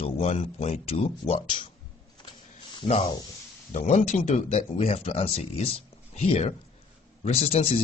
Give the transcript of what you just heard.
So 1.2 watt. Now the one thing that we have to answer is, here resistance is